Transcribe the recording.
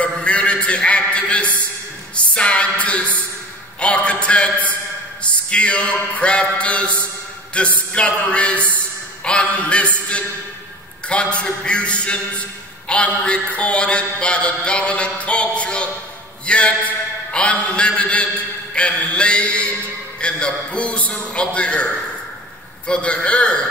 Community activists, scientists, architects, skilled crafters, discoveries unlisted, contributions unrecorded by the dominant culture, yet unlimited and laid in the bosom of the earth. For the earth